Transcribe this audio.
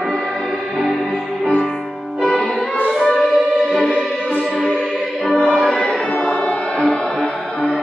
In the sweet, sweet by and by.